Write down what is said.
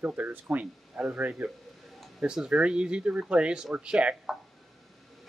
Filter is clean. That is right here. This is very easy to replace or check.